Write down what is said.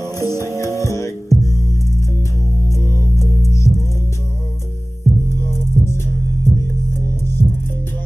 Singing like, girl, you know I want your love. Your love was handmade for somebody.